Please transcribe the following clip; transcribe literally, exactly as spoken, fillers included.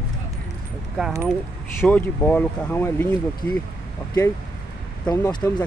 O carrão show de bola, o carrão é lindo aqui, ok? Então nós estamos aqui.